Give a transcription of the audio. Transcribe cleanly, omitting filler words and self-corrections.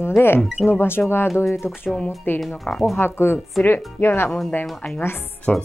ので、その場所がどういう特徴を持っているのかを把握するような問題もあります。そうで